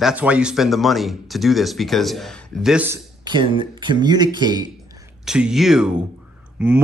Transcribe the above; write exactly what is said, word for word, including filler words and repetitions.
That's why you spend the money to do this, because Oh, yeah. this can communicate to you.